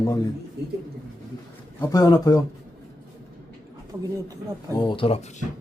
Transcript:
건강해. 아파요, 안 아파요? 아프긴 해요. 덜 아파요. 덜 아프지.